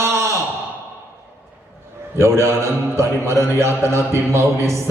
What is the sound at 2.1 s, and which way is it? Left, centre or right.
A man's voice, right.